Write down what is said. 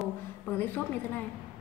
Bằng giấy xốp như thế này.